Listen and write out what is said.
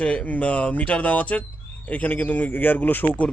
Metre দেওয়া আছে, এখানে কিন্তু গিয়ারগুলো শো করবে।